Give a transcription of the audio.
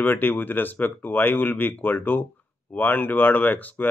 Derivative with respect to y will be equal to 1 divided by x square.